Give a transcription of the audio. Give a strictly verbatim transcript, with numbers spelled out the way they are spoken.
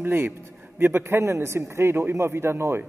Lebt. Wir bekennen es im Credo immer wieder neu.